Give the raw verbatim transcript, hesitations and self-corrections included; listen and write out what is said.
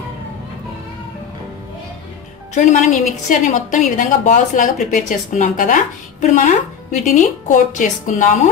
చూడండి, మనం ఈ మిక్చర్ని మొత్తం ఈ విధంగా బాల్స్ లాగా ప్రిపేర్ చేసుకున్నాం కదా. ఇప్పుడు మనం వీటిని కోట్ చేసుకుందాము.